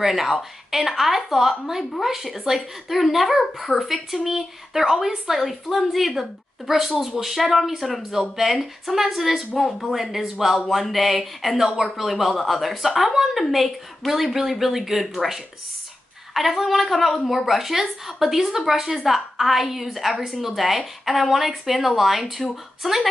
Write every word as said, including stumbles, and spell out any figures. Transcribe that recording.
Ran out. And I thought my brushes, like, they're never perfect to me. They're always slightly flimsy. The, the bristles will shed on me, sometimes they'll bend. Sometimes this won't blend as well one day and they'll work really well the other. So I wanted to make really, really, really good brushes. I definitely want to come out with more brushes, but these are the brushes that I use every single day, and I want to expand the line to something that